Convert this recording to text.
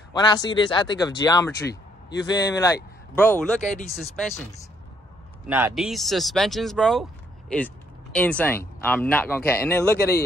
When I see this, I think of geometry. You feel me? Like, bro, look at these suspensions. Nah, these suspensions, bro, is insane. I'm not gonna cap. And then look at it.